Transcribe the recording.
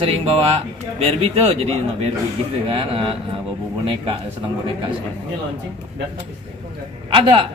Sering bawa Barbie tuh, jadi sama Barbie gitu kan, bawa boneka, senang boneka sebenarnya. Ini launching datang istri enggak? Ada.